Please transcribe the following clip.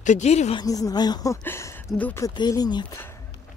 Это дерево, не знаю, дуб это или нет.